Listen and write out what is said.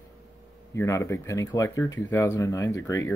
You're not a big penny collector. 2009 is a great year.